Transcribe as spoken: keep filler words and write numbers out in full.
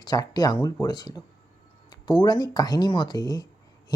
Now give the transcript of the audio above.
চারটি আঙুল পড়েছিল। পৌরাণিক কাহিনী মতে।